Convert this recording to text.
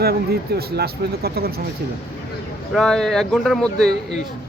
এবং দ্বিতীয় লাস্ট পর্যন্ত কতক্ষণ সময় ছিল? প্রায় 1 ঘন্টার মধ্যে এই।